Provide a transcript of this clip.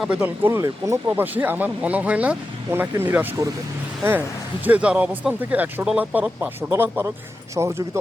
আবেদন করলে কোনো প্রবাসী আমার মনে হয় না ওনাকে নিরাশ করবে। হ্যাঁ, যে যার অবস্থান থেকে $100 পারক, $500 পারক সহযোগিতা।